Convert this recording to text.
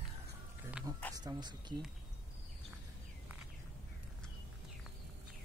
Bueno, estamos aquí.